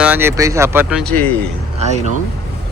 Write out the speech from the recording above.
అని చెప్పేసి అప్పటి నుంచి ఆగినాం.